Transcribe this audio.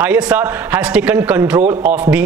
ISR has taken control of the